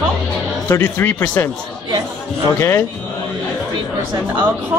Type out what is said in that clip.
33%. Yes. Okay. 3% alcohol.